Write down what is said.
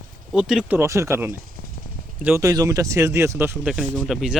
অতিরিক্ত রসের কারণে। যেহেতু এই জমিটা সেচ দিয়েছে দর্শক দেখেন এই জমিটা ভিজা।